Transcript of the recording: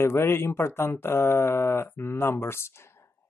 Very important numbers.